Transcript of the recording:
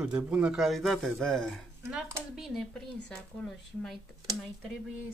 De bună calitate, de-aia. N-a fost bine prins acolo și mai trebuie.